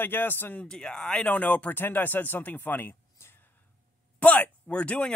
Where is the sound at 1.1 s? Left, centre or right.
Left.